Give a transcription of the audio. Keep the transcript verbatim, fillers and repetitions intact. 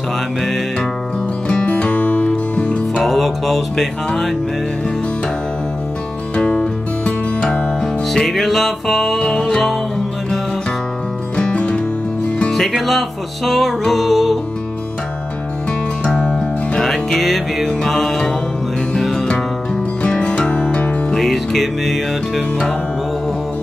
I made and follow close behind me. Save your love for loneliness, save your love for sorrow. I'd give you my onlyness. Please give me a tomorrow.